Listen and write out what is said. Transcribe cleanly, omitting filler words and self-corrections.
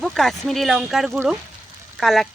কাশ্মীরি লঙ্কার গুঁড়ো, কালার।